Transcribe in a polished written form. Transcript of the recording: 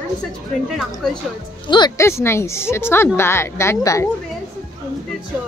Such printed uncle shirts. No, it is nice. It's not bad. That bad. Who wears such printed shirts?